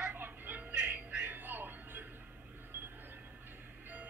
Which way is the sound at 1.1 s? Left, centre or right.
Right.